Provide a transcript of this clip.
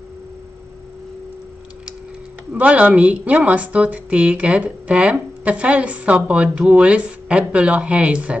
Valami nyomasztott téged, de te felszabadulsz ebből a helyzetből.